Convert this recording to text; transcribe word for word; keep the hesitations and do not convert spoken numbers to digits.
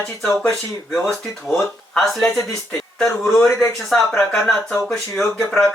चौकशी व्यवस्थित होत असल्याचे दिसते, तर उर्वरित एकशे सहा प्रकरणात चौकशी योग्य प्रकारे.